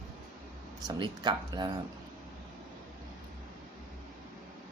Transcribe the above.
สำริดกลับแล้วนะครับ